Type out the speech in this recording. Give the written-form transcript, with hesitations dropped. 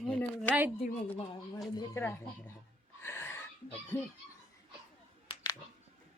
મને રાત દી ઊંઘમાં આવે મારા દીકરા.